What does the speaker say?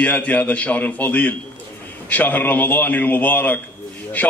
هذا الشهر الفضيل، شهر رمضان المبارك.